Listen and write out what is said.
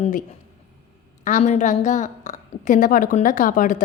ఆమెను రంగా కింద పడకుండా కాపాడుతాడు.